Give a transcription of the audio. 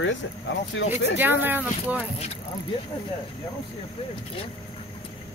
Where is it? I don't see no fish. It's down there on the floor. I'm getting in there. I don't see a fish, boy.